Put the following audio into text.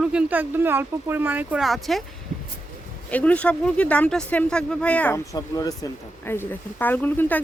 কিন্তু একদমই অল্প পরিমাণে করে আছে। এগুলো সবগুলো কি দামটা সেম থাকবে ভাইয়া? দাম সবগুলোর সেম থাকবে। এই যে দেখেন পালগুলো কিন্তু।